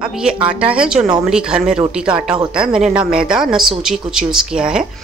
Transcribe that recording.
अब ये आटा है जो नॉर्मली घर में रोटी का आटा होता है, मैंने ना मैदा ना सूजी कुछ यूज़ किया है।